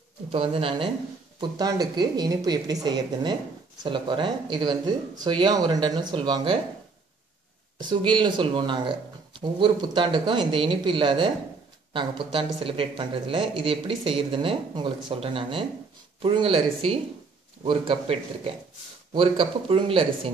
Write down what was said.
இப்போ வந்து நான் புத்தாண்டுக்கு இனிப்பு எப்படி செய்யறதுன்னு சொல்ல போகிறேன். இது வந்து சொய்யா உருண்டைன்னு சொல்லுவாங்க, சுகில்னு சொல்லுவோம் நாங்கள். ஒவ்வொரு புத்தாண்டுக்கும் இந்த இனிப்பு இல்லாத நாங்கள் புத்தாண்டு செலிப்ரேட் பண்ணுறதில்ல. இது எப்படி செய்யறதுன்னு உங்களுக்கு சொல்கிறேன். நான் புழுங்கல் அரிசி ஒரு கப் எடுத்திருக்கேன். ஒரு கப்பு புழுங்கல் அரிசி.